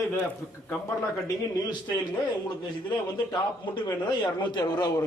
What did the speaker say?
கம்பர்லா கட்டிங்க நியூ ஸ்டைலுங்க. உங்களுக்கு இதுல வந்து டாப் மட்டும் வேணும்னா 260 ரூபா வரும்.